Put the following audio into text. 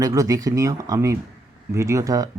এগুলো দেখে নিও, আমি ভিডিওটা।